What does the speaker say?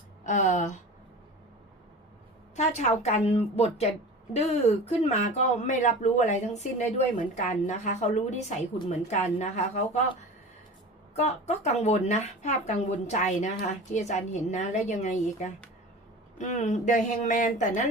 ถ้าชาวกันย์บทจะดื้อขึ้นมาก็ไม่รับรู้อะไรทั้งสิ้นได้ด้วยเหมือนกันนะคะ เขารู้นิสัยคุณเหมือนกันนะคะ เขาก็กังวลนะ ภาพกังวลใจนะคะ ที่อาจารย์เห็นนะ แล้วยังไงอีกอะThe Hangman แต่นั่น